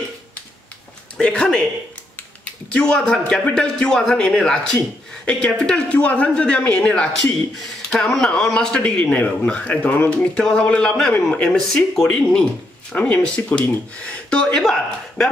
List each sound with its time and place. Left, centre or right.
1.1 s a man's voice: centre